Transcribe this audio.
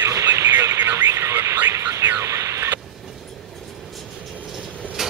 It looks like you guys are going to recrew at Frankfurt there, over.